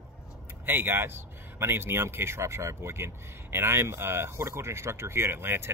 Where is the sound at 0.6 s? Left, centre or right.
Right.